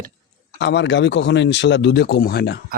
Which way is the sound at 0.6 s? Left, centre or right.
Left.